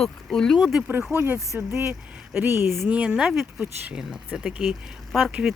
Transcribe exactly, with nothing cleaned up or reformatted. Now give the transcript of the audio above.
Люди приходять сюди різні на відпочинок. Це такий парк.